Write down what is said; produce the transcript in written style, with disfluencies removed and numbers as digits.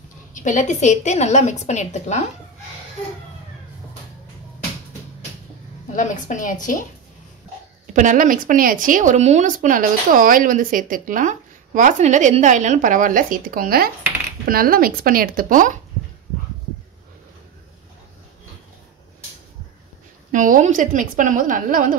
இப்போ எல்லாத்தையும் சேர்த்து நல்லா மிக்ஸ் பண்ணி எடுத்துக்கலாம். நல்லா மிக்ஸ் பண்ணியாச்சு. இப்போ நல்லா மிக்ஸ் பண்ணியாச்சு. ஒரு 3 ஸ்பூன் அளவுக்கு ஆயில் வந்து சேர்த்துக்கலாம். வாசனை இல்லாத எந்த ஆயில்னாலும் பரவாயில்ல, சேர்த்துக்கோங்க. இப்போ நல்லா மிக்ஸ் பண்ணி எடுத்துப்போம். நம்ம ஓமம் சேர்த்து மிக்ஸ் பண்ணும்போது நல்லா வந்து